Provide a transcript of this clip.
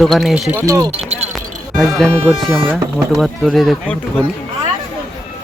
দোকানে এসে কি ফাজলামি করছি আমরা। মোটু পাতলুরে দেখুন ফুল।